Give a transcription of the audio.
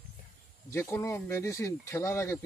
যে কোনো মেডিসিন ঠেলার আগে।